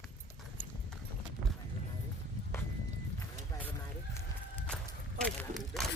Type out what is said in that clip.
ไปรถนายดิ ไปรถนายดิ